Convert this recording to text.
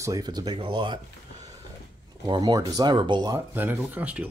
If it's a bigger lot or a more desirable lot, then it'll cost you